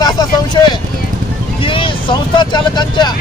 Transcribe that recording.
असा संशय आहे की संस्था चालकांच्या.